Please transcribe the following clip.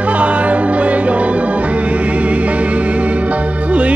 I wait on thee.